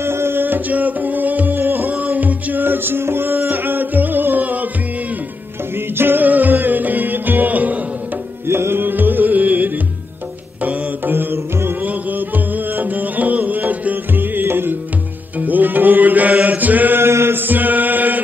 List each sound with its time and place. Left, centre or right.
0.0 s music: right
5.9 s music: right
8.5 s music: right
8.8 s music: right
15.3 s music: right
16.4 s chant: right
17.0 s chant: right